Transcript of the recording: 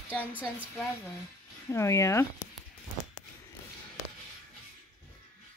Done since forever. Oh, yeah?